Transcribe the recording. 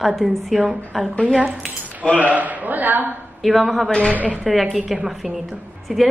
Atención al collar. Hola. Hola. Y vamos a poner este de aquí que es más finito. Si tienen